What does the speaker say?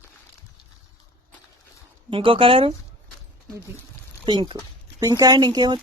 ఇంకో కలరు? ఇది. Pink. Pink and ఇంకేమో.